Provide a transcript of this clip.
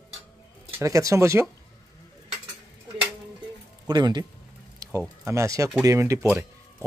ଏଟା କେତେ ସମୟ ବସିବ? 20 ମିନିଟ୍। ହଉ, ଆମେ ଆସିବା 20 ମିନିଟ୍ ପରେ।